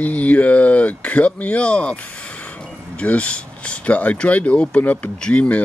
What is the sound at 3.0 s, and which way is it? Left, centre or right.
Speech, left.